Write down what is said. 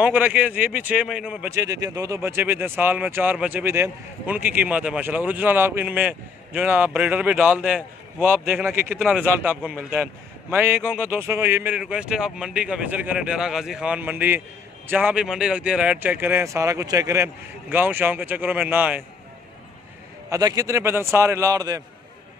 शौक रखें, ये भी 6 महीनों में बच्चे देते हैं, दो दो बच्चे भी दें, साल में चार बच्चे भी दें, उनकी कीमत है माशाल्लाह। ओरिजिनल आप इनमें जो है ना आप ब्रीडर भी डाल दें, वो आप देखना कि कितना रिजल्ट आपको मिलता है। मैं ये कहूँगा दोस्तों को, ये मेरी रिक्वेस्ट है, आप मंडी का विज़िट करें, डेरा गाजी खान मंडी, जहाँ भी मंडी लगती है रेट चेक करें, सारा कुछ चेक करें, गाँव शाम के चक्करों में ना आए। अदा कितने पैदल सारे लाड़ दें।